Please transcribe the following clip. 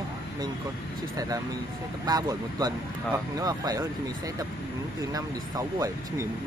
Mình có chia sẻ là mình sẽ tập 3 buổi một tuần, hoặc nếu mà khỏe hơn thì mình sẽ tập từ 5 đến 6 buổi, nghỉ một.